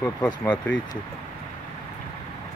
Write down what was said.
Вот посмотрите.